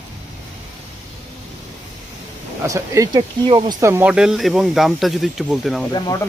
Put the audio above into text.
আচ্ছা, এইটা কি অবস্থা, মডেল এবং দামটা যদি একটু বলতেন আমাদের। মডেল।